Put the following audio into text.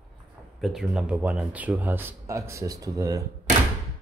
Bedroom number 1 and 2 has access to the